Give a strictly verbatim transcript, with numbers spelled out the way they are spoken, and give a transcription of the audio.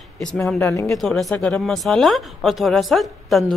इसमें हम डालेंगे थोड़ा सा गरम मसाला और थोड़ा सा तंदूरी।